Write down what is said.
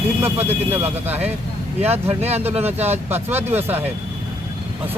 भिन्न पद्धतीने वागत आहे. या धरणे आंदोलनाचा आज पाचवा दिवस आहे. असं.